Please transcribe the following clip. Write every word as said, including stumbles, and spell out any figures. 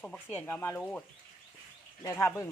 ส่งผักเสียนก็เอามาโลด เดี๋ยวถ้าเบิ่ง